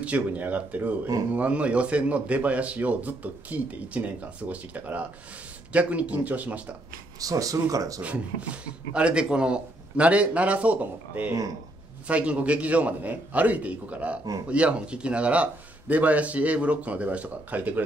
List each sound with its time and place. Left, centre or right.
0.0 s a man's voice: centre
7.2 s speech: right
8.0 s a man's voice: centre